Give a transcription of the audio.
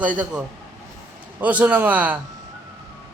এই দেখো, ও সোনা মা।